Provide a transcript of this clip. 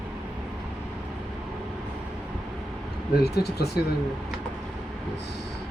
നിലത്ത് വെച്ച് പ്രസ് ചെയ്താൽ. യെസ്.